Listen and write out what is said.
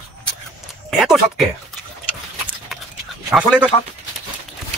এত স্বাদ কে? আসলে তো স্বাদ।